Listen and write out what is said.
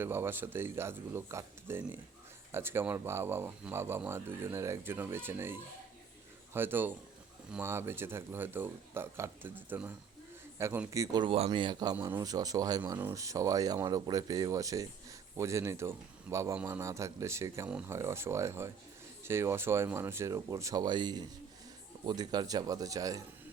বাবার সাথে এই গাছগুলো কাটতে দেয়নি। আজকে আমার বাবা বাবা মা দুজনের একজনও বেঁচে নেই। হয়তো মা বেঁচে থাকলে হয়তো তা কাটতে দিত না। এখন কী করব, আমি একা মানুষ, অসহায় মানুষ, সবাই আমার ওপরে পেয়ে বসে। বোঝেনি তো, বাবা মা না থাকলে সে কেমন হয়, অসহায় হয়। সেই অসহায় মানুষের ওপর সবাই অধিকার চাপাতে চায়।